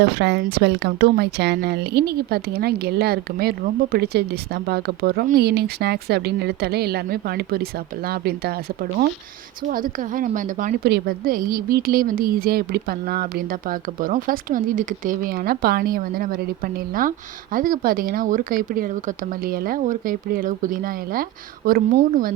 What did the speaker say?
Friends, welcome to my channel. இன்றைக்கி பார்த்தீங்கன்னா எல்லாருக்குமே ரொம்ப பிடிச்ச டிஷ் தான் பார்க்க போகிறோம். ஈவினிங் ஸ்நாக்ஸ் அப்படின்னு எடுத்தாலே எல்லாருமே பானிபூரி சாப்பிட்லாம் அப்படின்னு தான் ஆசைப்படுவோம். ஸோ அதுக்காக நம்ம அந்த பானிபூரியை வந்து வீட்டிலே வந்து ஈஸியாக எப்படி பண்ணலாம் அப்படின்னு தான் பார்க்க போகிறோம். ஃபஸ்ட்டு வந்து இதுக்கு தேவையான பானியை வந்து நம்ம ரெடி பண்ணிடலாம். அதுக்கு பார்த்தீங்கன்னா ஒரு கைப்பிடி அளவு கொத்தமல்லி இலை, ஒரு கைப்பிடி அளவு புதினா இலை, ஒரு 3 வந்து.